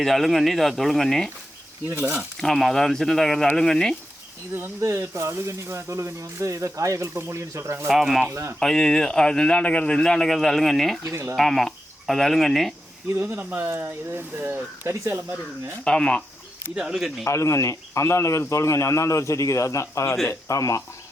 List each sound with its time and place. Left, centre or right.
0.0 s speech: centre
2.4 s speech: centre
4.8 s speech: right
7.1 s speech: right
7.9 s speech: centre
8.3 s speech: right
8.5 s speech: centre
11.1 s speech: right
11.3 s speech: centre
13.3 s speech: right
14.8 s speech: right
15.8 s speech: centre
16.7 s speech: centre
17.2 s speech: left